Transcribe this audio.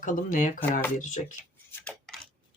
Bakalım neye karar verecek.